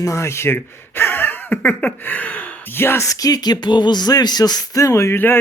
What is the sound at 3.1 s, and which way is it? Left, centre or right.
Speech, left.